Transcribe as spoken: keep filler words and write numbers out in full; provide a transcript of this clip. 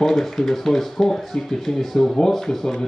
Podršku za svoj skok, Cik je čini se u vodstvu s obzirom.